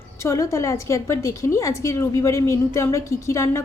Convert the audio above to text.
চলো তাহলে আজকে একবার দেখে নিই আজকের রবিবারের মেনুতে আমরা কী কী রান্না।